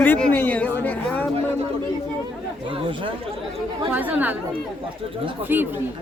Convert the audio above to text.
Clip नहीं है। Free free.